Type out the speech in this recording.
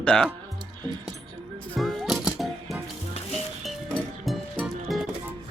Ah.